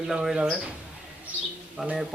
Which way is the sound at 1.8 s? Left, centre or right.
Centre.